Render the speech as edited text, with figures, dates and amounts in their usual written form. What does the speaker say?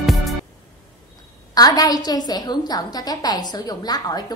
Ở đây Trang sẽ hướng dẫn cho các bạn sử dụng lá ổi đúng.